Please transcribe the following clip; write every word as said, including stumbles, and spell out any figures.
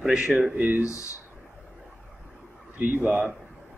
Pressure is three bar.